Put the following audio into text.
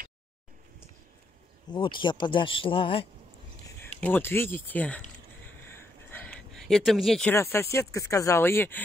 Вот я подошла. Вот, видите? Это мне вчера соседка сказала. И